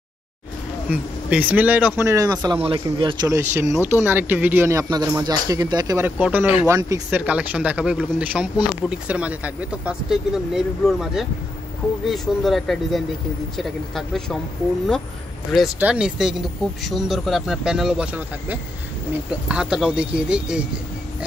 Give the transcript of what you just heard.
বিসমিল্লাহির রহমানির রহিম, আসসালামু আলাইকুম ভিউয়ার্স, চলে এসেছি নতুন আরেকটি ভিডিও নিয়ে আপনাদের মাঝে। আজকে কিন্তু একেবারে কটনের ওয়ান পিসের কালেকশন দেখাবো। এগুলো কিন্তু সম্পূর্ণ বুটিক্সের মাঝে থাকবে। তো ফার্স্টেই কিন্তু নেভি ব্লুর মাঝে খুবই সুন্দর একটা ডিজাইন দেখিয়ে দিচ্ছি। এটা কিন্তু থাকবে সম্পূর্ণ ড্রেসটা, নিচ থেকে কিন্তু খুব সুন্দর করে আপনার প্যানেলও বসানো থাকবে। আমি একটু হাতাটাও দেখিয়ে দিই, এই যে।